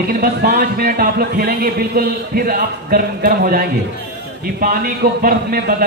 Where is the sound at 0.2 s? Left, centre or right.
Right.